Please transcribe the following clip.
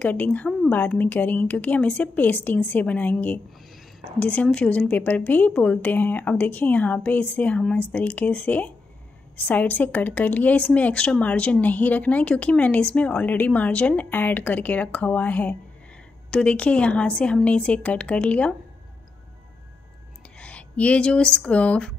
Cutting हम बाद में करेंगे क्योंकि हम इसे पेस्टिंग से बनाएंगे, जिसे हम फ्यूज़न पेपर भी बोलते हैं। अब देखिए यहाँ पे इसे हम इस तरीके से साइड से कट कर लिया। इसमें एक्स्ट्रा मार्जिन नहीं रखना है क्योंकि मैंने इसमें already margin add करके रखा हुआ है। तो देखिए यहाँ से हमने इसे कट कर लिया। ये जो इस